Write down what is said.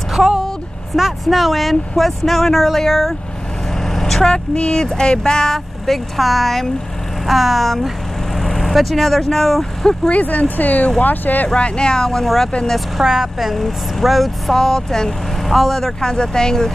It's cold, it's not snowing, was snowing earlier. Truck needs a bath big time. But you know, there's no reason to wash it right now when we're up in this crap and road salt and all other kinds of things.